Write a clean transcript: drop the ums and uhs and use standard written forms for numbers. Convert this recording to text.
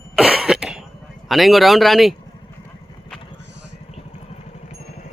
అన్న ఇంకో రౌండ్ రాని.